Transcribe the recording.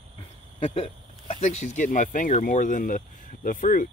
I think she's getting my finger more than the fruit.